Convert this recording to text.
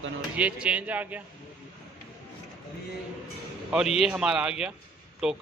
ये चेंज आ गया और ये हमारा आ गया टोकन।